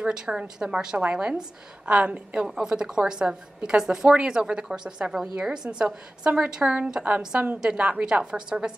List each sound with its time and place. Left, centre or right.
0.0 s a woman's voice: centre